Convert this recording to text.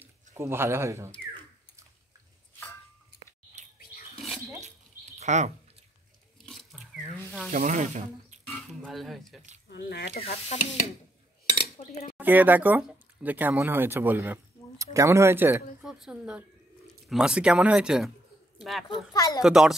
খুব ভালো হয়েছে। খাও, কেমন হয়েছে? ভালো হয়েছে। না, এত ভাত খাবি। কে দেখো যে কেমন হয়েছে বলবে। কেমন হয়েছে? খুব সুন্দর। মাসি কেমন হয়েছে? তো দর্শক।